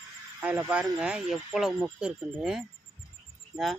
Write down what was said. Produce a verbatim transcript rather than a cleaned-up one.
அதில் பாருங்கள் எவ்வளோ மொக்கு இருக்குன்னு. இந்தா.